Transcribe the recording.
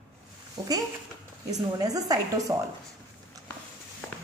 Okay, is known as a cytosol.